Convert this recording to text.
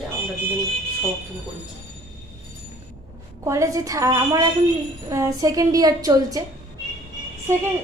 আমরা দুজন সমর্থন করেছি। কলেজে আমার এখন সেকেন্ড ইয়ার চলছে। সেকেন্ড।